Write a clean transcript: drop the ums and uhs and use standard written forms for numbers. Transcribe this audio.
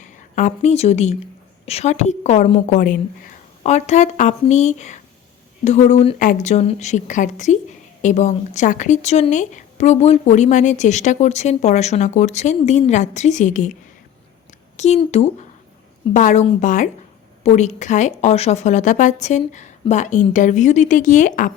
আপনি যদি সঠিক কর্ম করেন, অর্থাৎ আপনি ধরুন একজন শিক্ষার্থী এবং চাকরির জন্যে প্রবল পরিমাণে চেষ্টা করছেন, পড়াশোনা করছেন দিন রাত্রি জেগে, কিন্তু বারংবার পরীক্ষায় অসফলতা পাচ্ছেন বা ইন্টারভিউ দিতে গিয়ে।